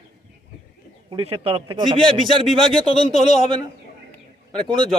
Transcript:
পুলিশের তরফ থেকে। সিবিআই বিচার বিভাগীয় তদন্ত হলেও হবে না, মানে কোনো।